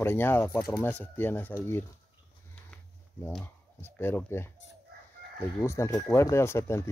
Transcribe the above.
Preñada, 4 meses tiene esa gyr. Espero que les gusten. Recuerde al 70.